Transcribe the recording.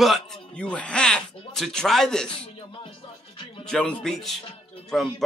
But you have to try this. Jones Beach from